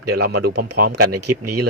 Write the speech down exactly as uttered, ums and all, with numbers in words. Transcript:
เดี๋ยวเรามาดูพร้อมๆกันในคลิปนี้เลย